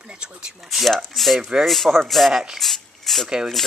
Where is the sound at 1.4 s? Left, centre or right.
Centre.